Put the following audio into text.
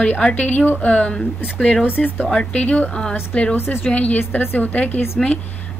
आर्टेरियो sclerosis, तो आर्टेरियो sclerosis जो है ये इस तरह से होता है कि इसमें